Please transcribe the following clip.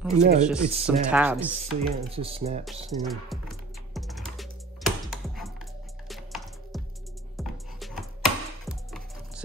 No, it's just some tabs. It just snaps. Yeah.